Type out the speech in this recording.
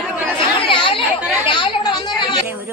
രാവിലെ ഇവിടെ വന്നവരാണ്. ഒരു.